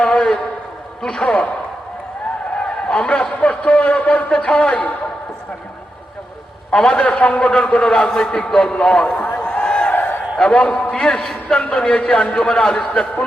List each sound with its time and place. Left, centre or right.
0.0 s a sound: left
1.0 s a man's voice: centre
2.6 s a man's voice: left
4.3 s a man's voice: left
6.7 s a man's voice: centre
7.2 s a man's voice: left
9.2 s a sound: left
9.9 s a sound: left
10.3 s a man's voice: left